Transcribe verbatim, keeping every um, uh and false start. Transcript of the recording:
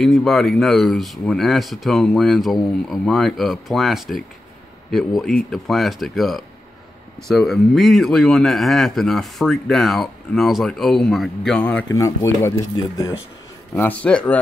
Anybody knows, when acetone lands on a mic, uh, plastic, it will eat the plastic up. So immediately when that happened, I freaked out and I was like, oh my God, I cannot believe I just did this. And I sat right